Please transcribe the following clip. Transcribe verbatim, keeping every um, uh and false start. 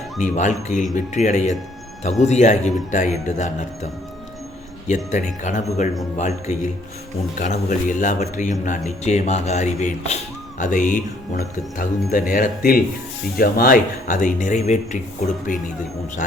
நீ வாழ்க்கையில் வெற்றியடைய தகுதியாகி விட்டாய் என்றுதான் அர்த்தம். எத்தனை கனவுகள் உன் வாழ்க்கையில்! உன் கனவுகள் எல்லாவற்றையும் நான் நிச்சயமாக அறிவேன். அதை உனக்கு தகுந்த நேரத்தில் நிஜமாய் அதை நிறைவேற்றி கொடுப்பேன். இது உன்.